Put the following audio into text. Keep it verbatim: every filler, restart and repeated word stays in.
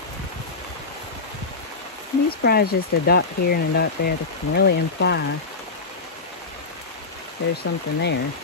Be surprised just a dot here and a dot there that can really imply there's something there.